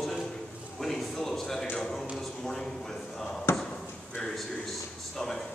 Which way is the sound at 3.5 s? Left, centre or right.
Left.